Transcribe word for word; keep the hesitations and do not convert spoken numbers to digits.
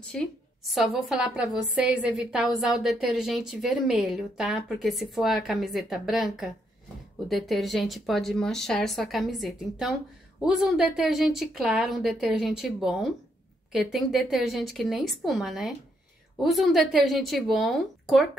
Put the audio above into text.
Só vou falar pra vocês evitar usar o detergente vermelho, tá? Porque se for a camiseta branca, o detergente pode manchar sua camiseta. Então, usa um detergente claro, um detergente bom, porque tem detergente que nem espuma, né? Usa um detergente bom, cor